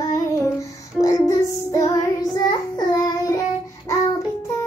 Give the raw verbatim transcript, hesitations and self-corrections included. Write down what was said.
When the stars align, I'll be there.